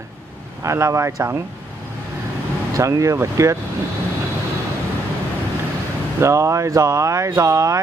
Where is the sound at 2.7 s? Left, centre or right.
Right.